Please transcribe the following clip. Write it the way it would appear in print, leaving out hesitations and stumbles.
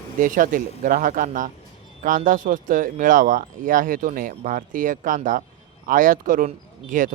देशातील ग्राहकांना कांदा स्वस्त मिळावा या हेतूने भारतीय कांदा आयात करून घेत.